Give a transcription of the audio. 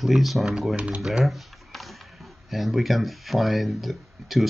So I'm going in there, and we can find two